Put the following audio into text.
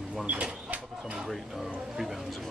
One of the up-and-coming great rebounders.